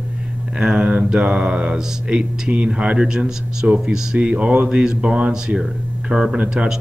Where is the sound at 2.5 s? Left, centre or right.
Right.